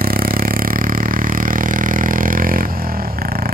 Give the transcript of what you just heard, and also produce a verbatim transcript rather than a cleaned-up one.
(no speech)